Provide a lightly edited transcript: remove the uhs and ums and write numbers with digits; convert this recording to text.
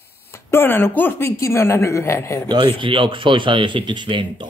Tuo on nähnyt kuusi pinkkiä, me on nähnyt yhden helvetin. Joo, yksi soisa ja sitten yksi vento.